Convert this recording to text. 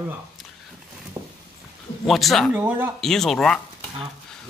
我这银手镯。啊。